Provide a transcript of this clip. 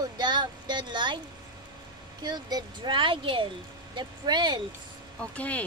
The knight killed the dragon, the prince. Okay.